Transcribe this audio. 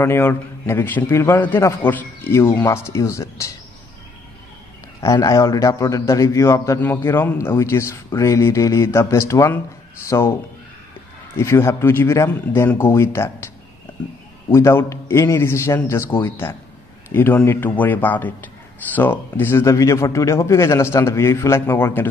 On your navigation toolbar, then of course you must use it. And I already uploaded the review of that MokiROM, which is really really the best one. So if you have 2 GB RAM, then go with that without any decision, just go with that. You don't need to worry about it. So this is the video for today. Hope you guys understand the video. If you like my work, then